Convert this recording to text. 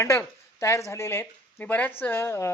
तयार झालेले आहेत. मी बऱ्याच.